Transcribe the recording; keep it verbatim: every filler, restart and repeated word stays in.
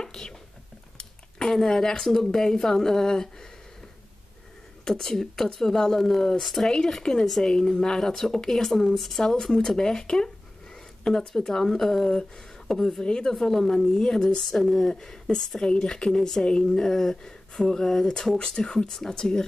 En uh, daar stond ook bij van uh, dat, dat we wel een uh, strijder kunnen zijn, maar dat we ook eerst aan onszelf moeten werken. En dat we dan uh, op een vredevolle manier dus een, uh, een strijder kunnen zijn uh, voor uh, het hoogste goed natuurlijk.